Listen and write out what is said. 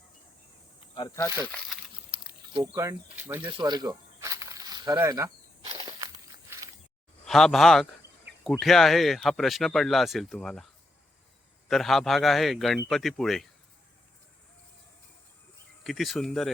अर्थातच कोकण म्हणजे स्वर्ग, खरं आहे ना? हा भाग कुठे आहे हा प्रश्न पडला असेल तुम्हाला, तर हा भाग आहे गणपतीपुळे. किती सुंदर आहे.